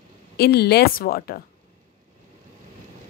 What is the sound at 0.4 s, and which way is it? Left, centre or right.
A woman's voice, left.